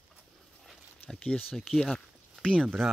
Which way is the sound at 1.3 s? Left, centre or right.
Centre.